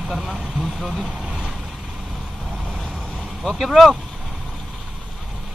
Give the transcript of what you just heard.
करना दूसरों की। Okay bro.